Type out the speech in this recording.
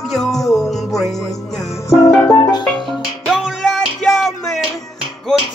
Your own brain. Don't let your man go.